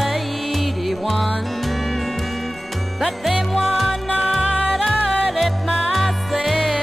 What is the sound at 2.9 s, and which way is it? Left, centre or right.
Music, centre.